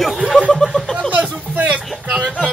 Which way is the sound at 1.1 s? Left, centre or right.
Right.